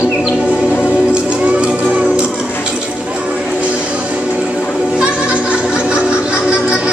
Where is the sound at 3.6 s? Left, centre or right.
Right.